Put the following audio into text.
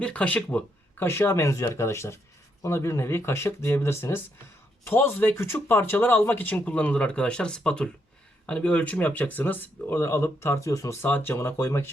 Bir kaşık bu. Kaşığa benziyor arkadaşlar. Buna bir nevi kaşık diyebilirsiniz. Toz ve küçük parçaları almak için kullanılır arkadaşlar spatul. Hani bir ölçüm yapacaksınız. Orada alıp tartıyorsunuz saat camına koymak için.